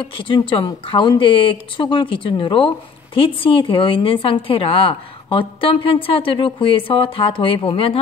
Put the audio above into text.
기준점 가운데 축을 기준으로 대칭이 되어 있는 상태라 어떤 편차들을 구해서 다 더해보면.